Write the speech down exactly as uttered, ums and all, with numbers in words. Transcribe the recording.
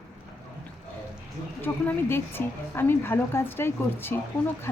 যখন আমি দেখছি আমি ভালো কাজটাই করছি, কোনো।